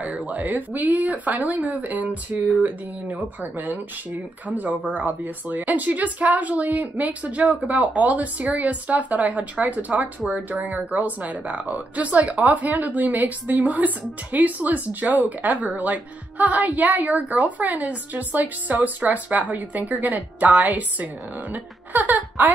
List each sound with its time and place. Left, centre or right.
0.5 s a woman's voice: right
3.5 s a woman's voice: right
4.9 s a woman's voice: right